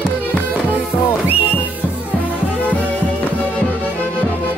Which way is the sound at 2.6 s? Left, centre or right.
Left.